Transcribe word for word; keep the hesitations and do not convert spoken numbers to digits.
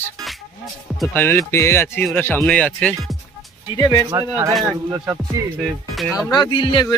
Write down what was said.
তো ফাইনালি পেয়ে গেছি, ওরা সামনেই আছে। আমার ছাড়া গরুগুলো সব পেয়ে- পেয়ে গেছি। আমরা দিল নিয়ে।